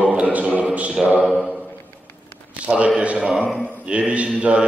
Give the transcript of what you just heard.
간청합시다. 사제께서는 예비신자.